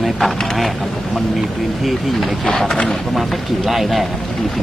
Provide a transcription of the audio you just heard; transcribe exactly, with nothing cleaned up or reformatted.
ในป่าไม้อะครับผมมันมีพื้นที่ที่อยู่ในเขตป่าสงวนประมาณสักกี่ไร่ได้ครับที่มีสิ่ง